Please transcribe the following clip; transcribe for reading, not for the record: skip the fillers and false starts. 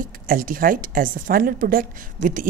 Aldehyde as the final product with the